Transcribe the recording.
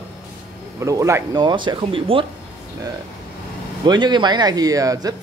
Và độ lạnh nó sẽ không bị buốt. Đấy. Với những cái máy này thì rất.